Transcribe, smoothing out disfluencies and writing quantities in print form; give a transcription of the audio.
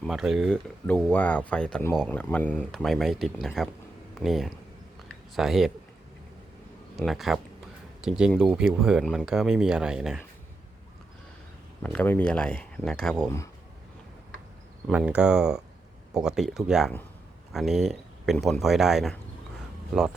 มารื้อดูว่าไฟตัดหมอกนะมันทำไมไม่ติดนะครับ นี่ สาเหตุ นะครับ จริงๆ ดูผิวเผินมันก็ไม่มีอะไรนะ มันก็ไม่มีอะไรนะครับผม มันก็ ปกติทุกอย่าง อันนี้เป็นผลพลอยได้นะ หลอด